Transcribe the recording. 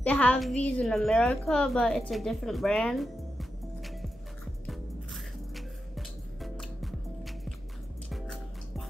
They have these in America, but it's a different brand.